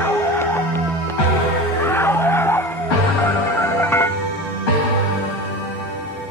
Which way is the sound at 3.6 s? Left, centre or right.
Left.